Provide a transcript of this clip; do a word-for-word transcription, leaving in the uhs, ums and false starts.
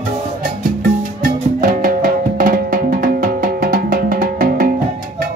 (no speech)